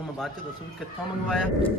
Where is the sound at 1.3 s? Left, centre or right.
Centre.